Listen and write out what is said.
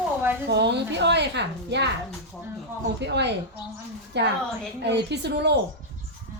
ของพี่อ้อยค่ะย่า ของพี่อ้อย จากไอพิษณุโลก